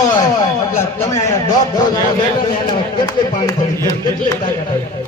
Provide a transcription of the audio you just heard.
હોય. એટલે તમે અહીંયા 150 જણા બેઠા ને એને કેટલી પાણી થઈ ગઈ, કેટલી તાકાત આવી.